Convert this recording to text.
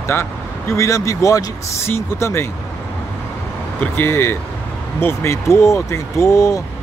Tá? E o Willian Bigode, 5 também. Porque movimentou, tentou.